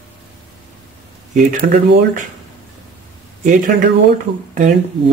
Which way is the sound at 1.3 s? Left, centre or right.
Right.